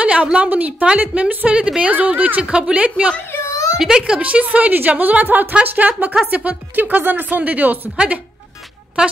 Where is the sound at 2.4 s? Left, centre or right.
Right.